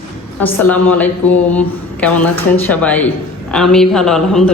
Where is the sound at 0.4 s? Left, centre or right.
Centre.